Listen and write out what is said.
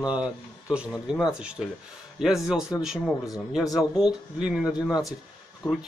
Тоже на 12, что ли. Я сделал следующим образом. Я взял болт длинный на 12, вкрутил.